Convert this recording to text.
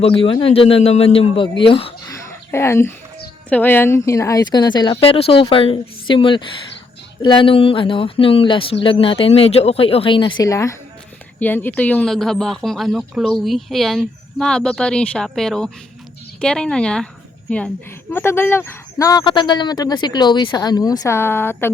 Bagyo, nandiyan na naman yung bagyo. Ayan. So, ayan, inaayos ko na sila. Pero so far, simula nung last vlog natin, medyo okay-okay na sila. Yan, ito yung naghaba kong Chloe. Ayan, mahaba pa rin siya, pero carry na niya. Ayan. Matagal na, nakakatagal naman talaga si Chloe sa.